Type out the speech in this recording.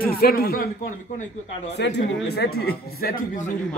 Seti. Mikono, mikono ikuwe kando. Seti, seti, seti vizuri.